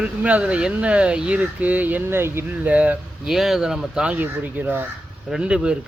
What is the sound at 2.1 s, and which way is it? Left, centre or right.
Speech, right.